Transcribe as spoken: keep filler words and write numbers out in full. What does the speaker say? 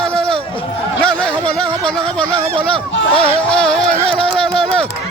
เร็วเร็วเร็วเร็วเขาหมดแล้วเขาหมดแล้วเขาหมดแล้วเขาหมดแล้วโอ้โหโอ้โหเร็วเร็วเร็วเร็วเร็ว